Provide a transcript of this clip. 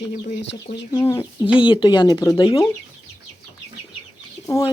Не боїться козів. Ну, її то я не продаю. Ось.